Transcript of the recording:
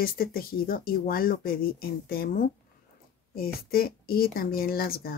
Este tejido igual lo pedí en Temu. Y también las gafas.